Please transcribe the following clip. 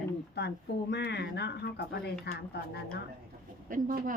ตอนปู่มาเนาะเฮาก็บ่ได้ถามตอนนั้นเนาะ เพิ่นบ่เว้า